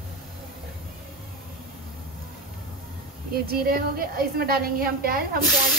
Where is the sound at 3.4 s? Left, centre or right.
Right.